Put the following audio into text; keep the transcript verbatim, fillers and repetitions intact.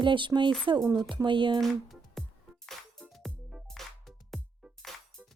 Paylaşmayı ise unutmayın.